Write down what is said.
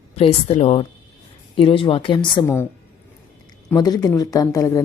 Praise the Lord. ఈరోజు వాక్యాంశము మొదటి దినవృత్తాంతాల.